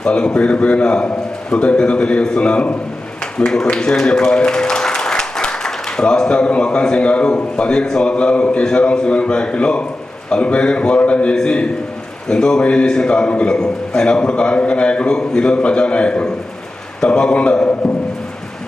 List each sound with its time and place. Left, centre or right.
0.0 s a man's voice: centre
4.0 s applause: centre
7.5 s a man's voice: centre